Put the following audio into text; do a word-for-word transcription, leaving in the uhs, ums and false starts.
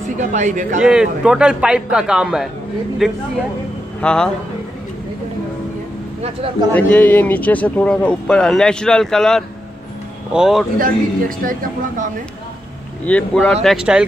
का पाइप है। ये टोटल पाइप का काम है। हाँ हाँ, देखिए ये नीचे से थोड़ा सा ऊपर नेचुरल कलर और इधर भी टेक्सटाइल का पूरा काम है। ये पूरा टेक्सटाइल।